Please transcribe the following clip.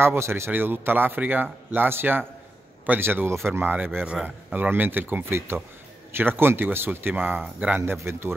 Capo, sei risalito tutta l'Africa, l'Asia, poi ti sei dovuto fermare per naturalmente il conflitto. Ci racconti quest'ultima grande avventura?